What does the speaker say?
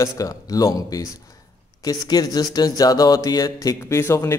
का? Long piece. किसकी resistance ज़्यादा होती है, thick piece of.